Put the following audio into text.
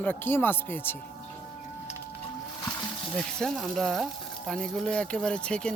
আমরা কি মাছ পেয়েছি দেখছেন। আমরা পানিগুলো একেবারে ছেঁকে।